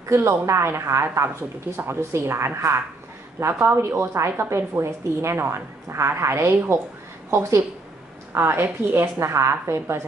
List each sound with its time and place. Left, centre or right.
0.1 s a woman's voice: right
8.4 s a woman's voice: right